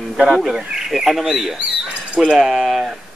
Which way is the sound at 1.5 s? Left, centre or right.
Right.